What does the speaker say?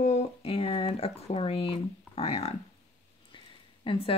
And a chlorine ion. And so